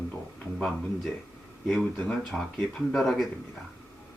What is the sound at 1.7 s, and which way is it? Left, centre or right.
Speech, centre.